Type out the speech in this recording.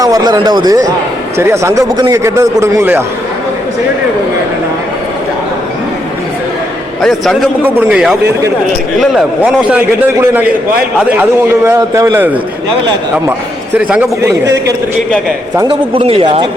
வரல ரெண்டாவது. சரியா? சங்க புக்கு நீங்கள் கெட்டது கொடுக்கணும் இல்லையா? ஐயா சங்க புக்கு கொடுங்க ஐயா. இல்லை இல்லை, போன வருஷம் நாங்கள் கெட்டது கூட நாங்கள் அது உங்கள் தேவையில்லாதது. ஆமாம், சரி, சங்க புக்கு கொடுங்க. சங்க புக் கொடுங்க ஐயா.